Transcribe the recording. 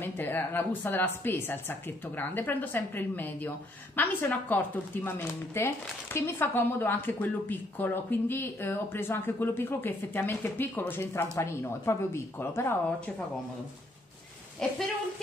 La busta della spesa, il sacchetto grande, prendo sempre il medio, ma mi sono accorto ultimamente che mi fa comodo anche quello piccolo, quindi ho preso anche quello piccolo, che effettivamente è piccolo, c'entra un panino, è proprio piccolo, però ci fa comodo. E per ultimo